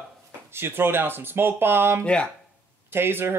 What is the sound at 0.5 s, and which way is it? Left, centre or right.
Speech, right.